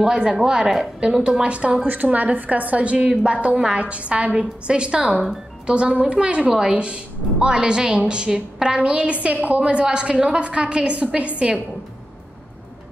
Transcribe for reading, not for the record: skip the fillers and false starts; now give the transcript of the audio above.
Gloss agora, eu não tô mais tão acostumada a ficar só de batom mate, sabe? Vocês estão? Tô usando muito mais gloss. Olha, gente, pra mim ele secou, mas eu acho que ele não vai ficar aquele super seco.